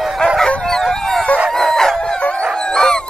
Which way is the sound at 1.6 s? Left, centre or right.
Centre.